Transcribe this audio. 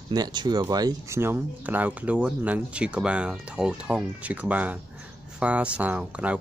អ្នកឈឺអ្វីខ្ញុំក្តៅខ្លួននិងឈឺក្បាល 头痛ឈឺក្បាល 发烧ក្តៅ។